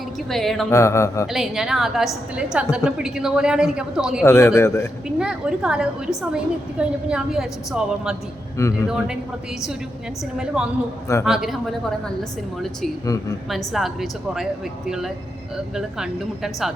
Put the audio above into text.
എനിക്ക് വേണം, അല്ലെ? ഞാൻ ആകാശത്തില് ചന്ദ്രനെ പിടിക്കുന്ന പോലെയാണ് എനിക്കപ്പോ തോന്നിയിട്ടുള്ളത്. പിന്നെ ഒരു സമയം എത്തിക്കഴിഞ്ഞപ്പോ ഞാൻ വിചാരിച്ചു, ഓവർ, മതി. ഇതുകൊണ്ട് എനിക്ക് പ്രത്യേകിച്ച് ഒരു, ഞാൻ സിനിമയിൽ വന്നു, ആഗ്രഹം പോലെ കുറെ നല്ല സിനിമകൾ ചെയ്തു, മനസ്സിലാഗ്രഹിച്ച കുറെ വ്യക്തികളെ കണ്ടുമുട്ടാൻ സാധിച്ചു.